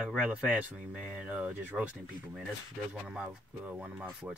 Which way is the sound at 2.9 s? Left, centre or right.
Centre.